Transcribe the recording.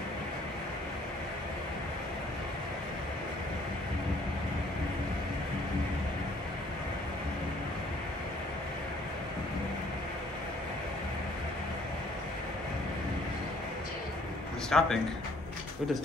We're stopping. We're just.